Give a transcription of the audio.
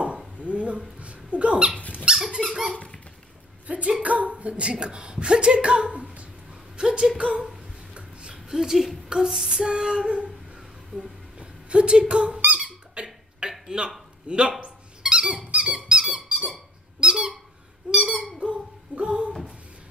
No, go, 藤子、藤子、藤子、藤子、藤子、藤子さん、藤子、あれ、あれ、no, no, go, go, go, go, go, go, go.